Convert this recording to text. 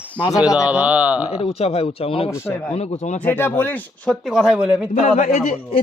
মাজাটা দাদা। না, এটা উঁচা ভাই, উঁচা, অনেক উঁচা, অবশ্যই ভাই। অনেক উঁচা, অনেক যেটা বলিস সত্যি কথাই বলে, মিথ্যা কথা কেন এই যে বলবো?